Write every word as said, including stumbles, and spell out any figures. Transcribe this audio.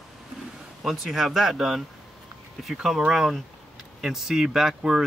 Once you have that done, if you come around and see back where